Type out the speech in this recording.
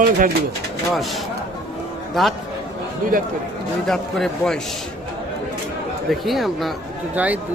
ছাড় দিবে। 10। দাঁত? দুই দাঁত করে। দুই দাঁত করে বয়স। দেখি আমরা একটু যাই।